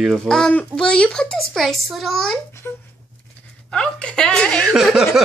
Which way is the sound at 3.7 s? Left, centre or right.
Centre.